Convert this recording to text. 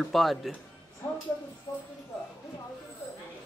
Pod.